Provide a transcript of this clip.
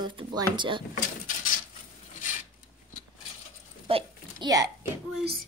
With the blinds up. But yeah, it was.